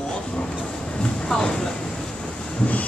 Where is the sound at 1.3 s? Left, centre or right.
Centre.